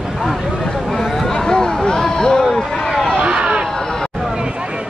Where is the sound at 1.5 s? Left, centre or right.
Centre.